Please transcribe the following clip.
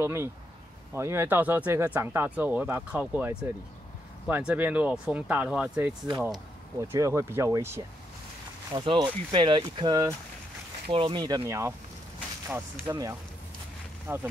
罗蜜哦，因为到时候这棵长大之后，我会把它靠过来这里，不然这边如果风大的话，这一只哦，我觉得会比较危险哦，所以我预备了一颗菠萝蜜的苗，哦，实生苗，那准。